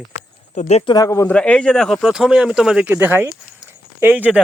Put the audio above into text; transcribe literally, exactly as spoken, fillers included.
তো দেখতে থাকো বন্ধুরা। এই যে দেখো, প্রথমে আমি তোমাদেরকে দেখাই, এই যে দেখো।